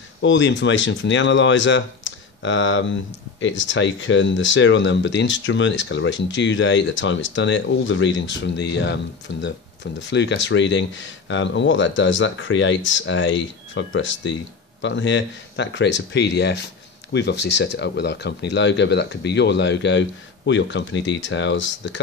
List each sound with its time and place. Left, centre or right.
0.2 s speech: left